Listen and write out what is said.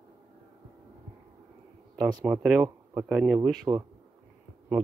Там смотрел, пока не вышло. Но.